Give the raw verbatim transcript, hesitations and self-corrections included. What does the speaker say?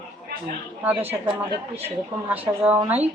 হ্যাঁ, তাদের সাথে আমাদের কি সেরকম আসা যাওয়া নাই।